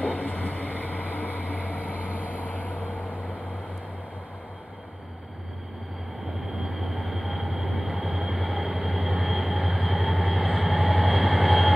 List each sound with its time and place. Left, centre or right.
0.0 s vehicle: left
6.4 s train: centre